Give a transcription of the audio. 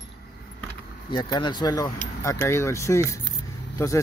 Y acá en el suelo ha caído el switch. Entonces.